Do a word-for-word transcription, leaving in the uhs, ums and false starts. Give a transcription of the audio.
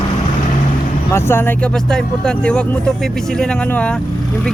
Masanay ka, basta importante, huwag mo to pipisilin ng ano ha. Yung